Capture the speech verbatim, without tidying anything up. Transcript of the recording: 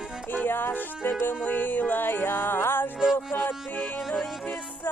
Я ж тебе, милая, аж до хатиноньки.